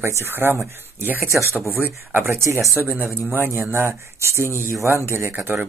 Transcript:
Пойти в храмы. Я хотел, чтобы вы обратили особенное внимание на чтение Евангелия, которое